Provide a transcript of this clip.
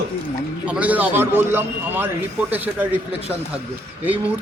আপনাকে আবার বললাম, আমার রিপোর্টে সেটা রিফ্লেকশন থাকবে। এই মুহূর্তে।